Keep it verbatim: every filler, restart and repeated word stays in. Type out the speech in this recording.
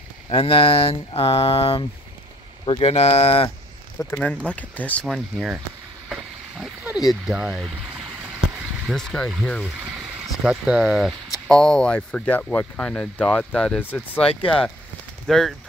And then um, we're gonna put them in. Look at this one here. I thought he had died. This guy here, it's got the, oh, I forget what kind of dot that is. It's like, uh, they're